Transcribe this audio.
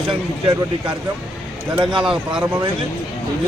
ఇచ్చేటువంటి కార్యక్రమం తెలంగాణలో ప్రారంభమైంది.